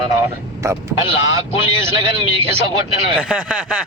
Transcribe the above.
తప్పు. కానీ లాక్కుని చేసినా కానీ మీకే సపోర్ట్ నేను.